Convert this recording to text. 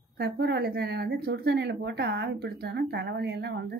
கற்பூரவள்ளி தழை வந்து சுடு தண்ணியில் போட்டு ஆவி பிடித்தோன்னா தலைவலியெல்லாம் வந்து.